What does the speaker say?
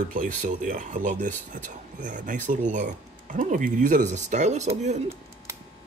Place. So yeah, I love this. That's a nice little, I don't know if you can use that as a stylus on the end.